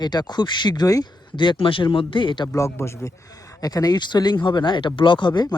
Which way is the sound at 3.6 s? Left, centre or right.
Left.